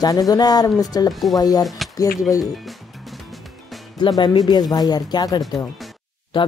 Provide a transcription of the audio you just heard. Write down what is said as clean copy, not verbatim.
जाने दो ना यार मिस्टर लप्पू भाई यार, PhD भाई, मतलब MBBS भाई यार, क्या करते हो। तो।